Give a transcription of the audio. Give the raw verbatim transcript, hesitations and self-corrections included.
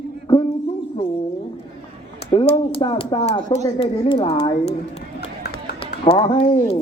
ขึ้นสูงสูง ลงซาซาตกใกล้ๆดีนี่หลาย ขอให้